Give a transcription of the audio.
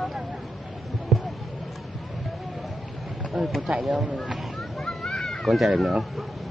Ơi, có chạy đâu rồi. Con chạy được nữa không?